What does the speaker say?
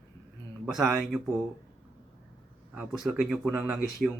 Basahin nyo po. Tapos lagyan nyo po ng langis yung